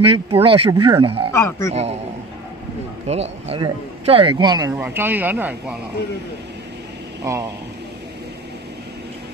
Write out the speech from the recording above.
没不知道是不是呢？还啊，对对对。得了，还是这儿也关了是吧？张一元这儿也关了。对对对。哦。